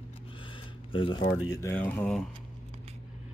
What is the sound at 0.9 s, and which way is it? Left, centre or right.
Speech, centre.